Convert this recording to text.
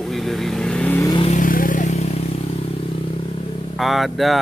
Ilir ini ada.